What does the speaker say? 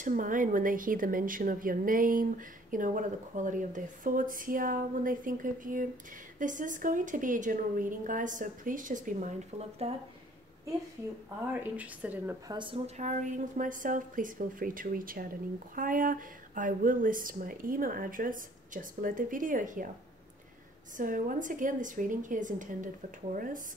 To mind when they hear the mention of your name? You know, what are the quality of their thoughts here when they think of you? This is going to be a general reading, guys, so please just be mindful of that. If you are interested in a personal tarot reading with myself, please feel free to reach out and inquire. I will list my email address just below the video here. So once again, this reading here is intended for Taurus.